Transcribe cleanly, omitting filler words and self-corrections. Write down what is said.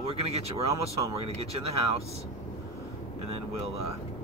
We're gonna get you. We're almost home. We're gonna get you in the house, and then we'll.